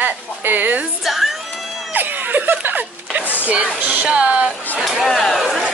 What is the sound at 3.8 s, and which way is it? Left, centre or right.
Speech, right.